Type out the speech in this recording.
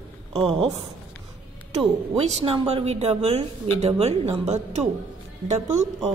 of 2. Which number we double? We double number 2. Double.